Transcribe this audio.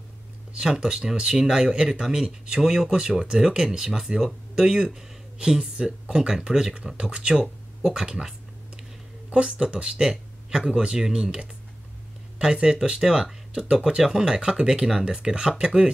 社としての信頼を得るために商用故障を0件にしますよという品質、今回のプロジェクトの特徴を書きます。コストとして150人月。体制としては、ちょっとこちら本来書くべきなんですけど、800